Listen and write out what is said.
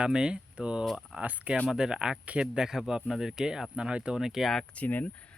গ্রামে। তো আজকে আমাদের আখ ক্ষেত দেখাবো আপনাদেরকে। আপনারা হয়তো অনেকে আখ চিনেন।